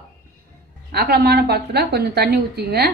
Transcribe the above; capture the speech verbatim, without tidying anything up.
அகலமான பாத்திரத்தில் கொஞ்சம் தண்ணி ஊற்றிங்க.